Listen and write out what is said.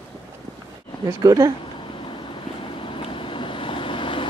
Let's go there.